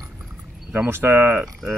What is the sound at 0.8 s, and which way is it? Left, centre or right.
Speech, right.